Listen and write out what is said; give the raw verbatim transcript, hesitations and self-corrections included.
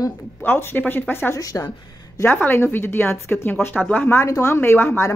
Aos tempos a gente vai se ajustando. Já falei no vídeo de antes que eu tinha gostado do armário, então amei o armário.